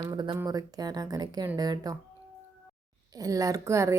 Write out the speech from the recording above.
വ്രതം മുറിക്കാൻ അങ്ങനെയൊക്കെ ഉണ്ട് കേട്ടോ. എല്ലാവർക്കും അറിയാം.